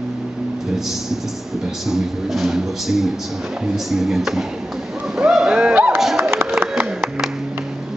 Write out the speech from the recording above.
But it's the best song ever written, and I love singing it, so I'm going to sing it again tonight.